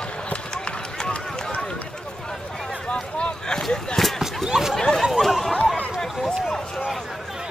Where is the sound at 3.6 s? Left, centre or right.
Centre.